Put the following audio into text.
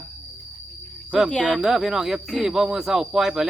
เพิ่มเติมเด้อพี่น้อง FC บ่มื้อเช้าปล่อยไป